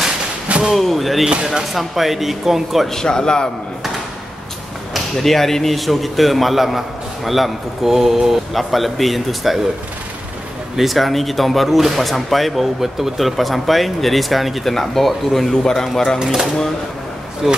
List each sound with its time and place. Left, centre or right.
0.7 s speech: centre
2.9 s a man's voice: centre
4.9 s speech: centre
10.8 s speech: centre
16.2 s speech: centre